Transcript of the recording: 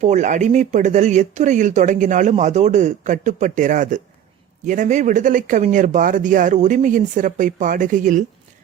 போல் அடிமைப்படுதல் எத்துறையில் தொடங்கினாலும் அதோடு கட்டுப்பட்டிராது. எனவே விடுதலை கவிஞர் பாரதியார் உரிமையின் சிறப்பை பாடுகையில்,